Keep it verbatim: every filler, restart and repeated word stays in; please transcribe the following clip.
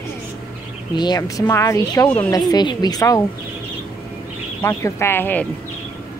Yeah, somebody already showed them the fish before. Watch your fat head.